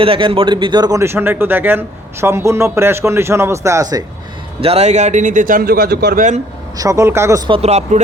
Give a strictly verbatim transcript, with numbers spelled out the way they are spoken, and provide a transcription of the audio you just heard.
দেখেন, বডির ভিতর কন্ডিশনটা একটু দেখেন, সম্পূর্ণ ফ্রেশ কন্ডিশন অবস্থায় আছে। যারা এই গাড়িটি নিতে চান, যোগাযোগ করবেন। সকল কাগজপত্র আপ টু।